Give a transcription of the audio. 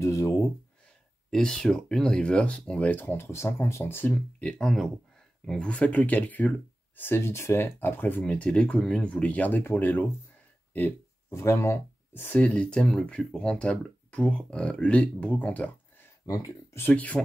2 euros. Et sur une reverse, on va être entre 50 centimes et 1 euro. Donc vous faites le calcul, c'est vite fait. Après, vous mettez les communes, vous les gardez pour les lots. Et vraiment, c'est l'item le plus rentable pour les brocanteurs. Donc ceux qui font